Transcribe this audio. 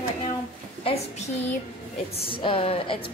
Right now, SP, it's.